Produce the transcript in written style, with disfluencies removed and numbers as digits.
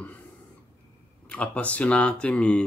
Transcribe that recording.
Appassionate, mi